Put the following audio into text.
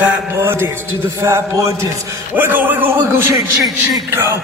Fat boy dance, do the fat boy dance. Wiggle, wiggle, wiggle, shake, shake, shake, go.